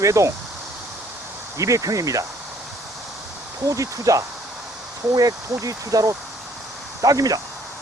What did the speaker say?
외동 200평입니다. 토지 투자, 소액 토지 투자로 딱입니다.